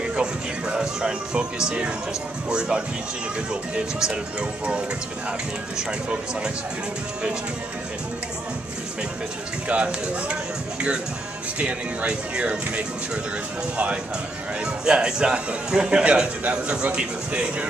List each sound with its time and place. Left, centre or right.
0.1 s a man's voice: centre
3.7 s a man's voice: centre
9.7 s speech: right
12.1 s speech: right
14.6 s a man's voice: centre